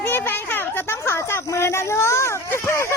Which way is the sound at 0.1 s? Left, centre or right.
Left.